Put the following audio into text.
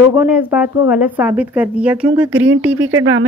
लोगों ने इस बात को गलत साबित कर दिया, क्योंकि ग्रीन टीवी के ड्रामे।